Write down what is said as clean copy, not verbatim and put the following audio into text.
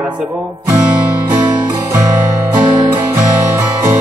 C'est bon.